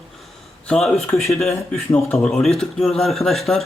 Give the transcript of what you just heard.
Sağ üst köşede 3 nokta var. Oraya tıklıyoruz arkadaşlar.